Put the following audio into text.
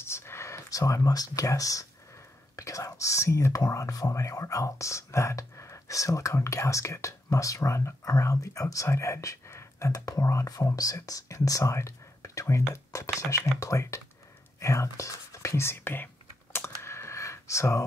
So I must guess, because I don't see the Poron foam anywhere else, that silicone gasket must run around the outside edge, and the Poron foam sits inside between the positioning plate and the PCB. So